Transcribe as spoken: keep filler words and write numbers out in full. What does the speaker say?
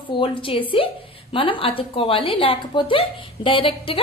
Fold చేసి మనం అతుక్కోవాలి, లేకపోతే డైరెక్ట్గా.